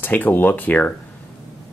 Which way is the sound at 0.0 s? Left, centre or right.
Left.